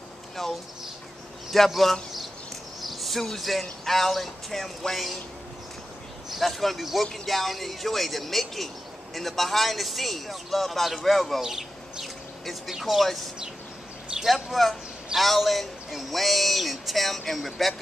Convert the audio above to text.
You know, Deborah, Susan, Alan, Tim, Wayne, that's going to be working down and enjoy the making and the behind the scenes. Loved by the railroad is because Deborah, Alan, and Wayne, and Tim, and Rebecca.